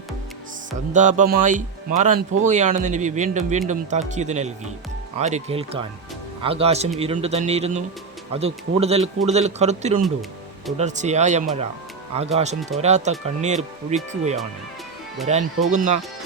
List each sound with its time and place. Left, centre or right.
0.9 s speech: right
8.8 s speech: centre